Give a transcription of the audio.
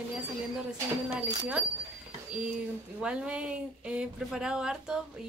Venía saliendo recién de una lesión y igual me he preparado harto.